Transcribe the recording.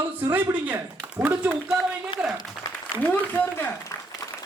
சிறை பிடிங்க, புடிச்சு உட்கார வைங்கிற ஊர் சேருங்க.